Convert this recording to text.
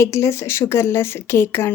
Eggless sugarless കേക്കാണ്.